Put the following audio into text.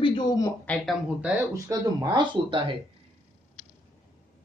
भी जो एटम होता है उसका जो मास होता है।